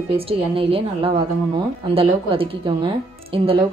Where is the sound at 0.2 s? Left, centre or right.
Right.